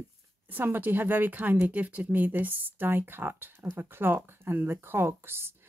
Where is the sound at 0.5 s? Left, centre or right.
Right.